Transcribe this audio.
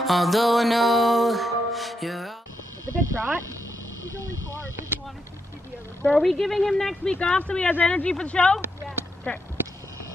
Although I know you're That's a good trot. He's only 4 because he wanted to see the other So are we giving him next week off so he has energy for the show? Yeah. Okay.